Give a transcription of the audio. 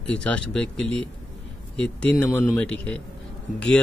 Exhaust break के लिए। ये 3 नंबर न्यूमेटिक है गियर।